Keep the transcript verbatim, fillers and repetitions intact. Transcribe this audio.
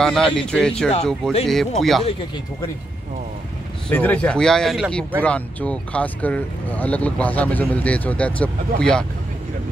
पुराना लिटरेचर जो बोलते हैं पुया। So, पुया यानी कि पुराण, जो खासकर अलग अलग भाषा में जो मिलते हैं, so that's a Puya.